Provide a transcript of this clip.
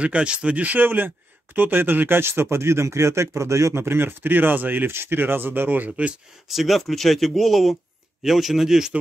Же качество дешевле, кто-то это же качество под видом Createc продает, например, в 3 раза или в 4 раза дороже. То есть всегда включайте голову. Я очень надеюсь, что